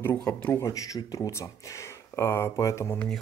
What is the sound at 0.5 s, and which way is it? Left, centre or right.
Speech, left.